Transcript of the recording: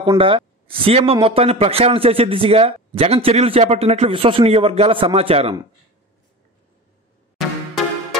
కాకుండా సీఎంఓ మొత్తాన్ని ప్రక్షాళన చేసే దిశగా జగన్ చర్యలు చేపట్టినట్లు విశ్వసనీయ వర్గాల సమాచారం.